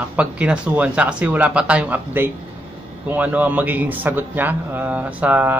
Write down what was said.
Pag kinasuhan siya kasi wala pa tayong update kung ano ang magiging sagot niya sa